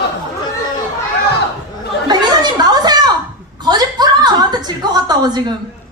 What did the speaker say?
매니저님 나오세요! 거짓 불어! 저한테 질 것 같다고 지금.